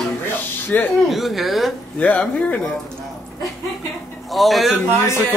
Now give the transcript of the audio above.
Shit. You hear it? Yeah, I'm hearing it. Oh, it's a musical.